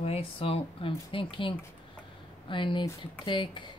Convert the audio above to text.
So I'm thinking I need to take